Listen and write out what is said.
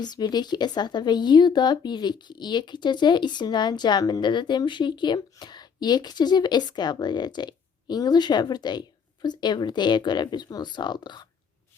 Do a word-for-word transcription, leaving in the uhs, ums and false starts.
Biz bilirik ki, S ata və Y da bilirik ki, I-yə keçəcək. İsimlərin cəmində də demişik ki, I-yə keçəcək və S qəbul edəcək. English every day. Biz every day-ə görə biz bunu saldıq.